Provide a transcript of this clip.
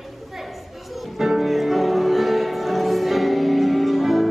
Place.